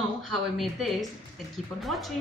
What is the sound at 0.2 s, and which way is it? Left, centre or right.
A man's voice, centre.